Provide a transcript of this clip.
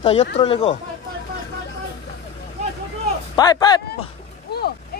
त यत्रो लिएको। Pipe pipe.